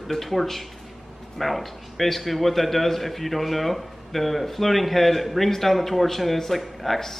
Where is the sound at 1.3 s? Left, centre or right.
Centre.